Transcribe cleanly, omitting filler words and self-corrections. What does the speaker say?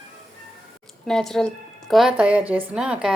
న్యాచురల్గా తయారు చేసిన.